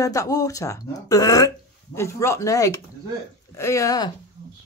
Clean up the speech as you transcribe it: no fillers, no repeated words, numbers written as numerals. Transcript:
Had that water? No. It's rotten egg. Is it? Yeah.